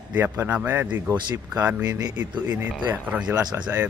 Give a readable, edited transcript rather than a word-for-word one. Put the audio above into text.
Di apa namanya, digosipkan ini itu ya, kurang jelas lah saya.